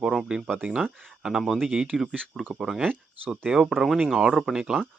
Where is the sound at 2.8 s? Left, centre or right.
Right.